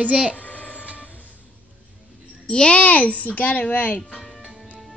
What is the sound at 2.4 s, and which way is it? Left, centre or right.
Speech, left.